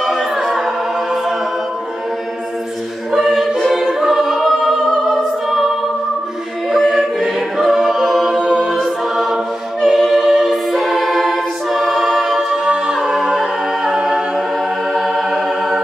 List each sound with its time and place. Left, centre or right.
0.0 s music: centre
3.1 s music: centre
4.0 s choir: centre
4.3 s music: centre
6.7 s music: centre
7.0 s choir: centre
8.3 s a capella: right
9.0 s choir: centre
12.0 s a capella: centre
12.4 s a capella: centre